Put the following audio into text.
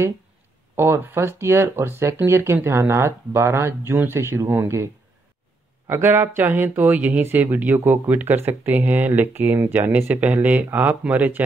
और first year और second year के इम्तिहानात 12 जून से शुरू होंगे। अगर आप चाहें तो यहीं से वीडियो को क्विट कर सकते हैं, लेकिन जाने से पहले आप हमारे चैनल।